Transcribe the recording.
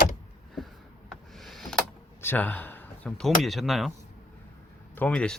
자, 좀 도움이 되셨나요? 도움이